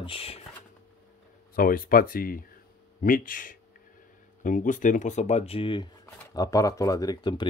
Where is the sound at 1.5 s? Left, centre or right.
Left.